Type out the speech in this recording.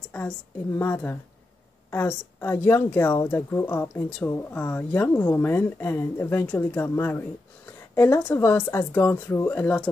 As a mother, as a young girl that grew up into a young woman and eventually got married, a lot of us has gone through a lot of